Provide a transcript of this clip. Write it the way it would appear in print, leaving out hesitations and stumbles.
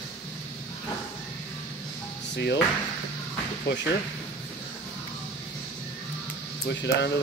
Seal the pusher. Push it onto